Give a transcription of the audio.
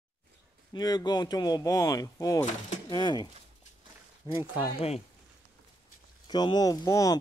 Negão tomou banho, foi? Hein? Vem cá, vem. Tomou banho.